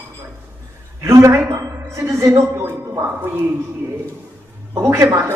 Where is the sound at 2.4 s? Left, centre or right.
Right.